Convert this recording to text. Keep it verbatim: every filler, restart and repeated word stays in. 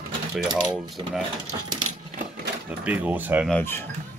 For your holes and that. The big auto nudge.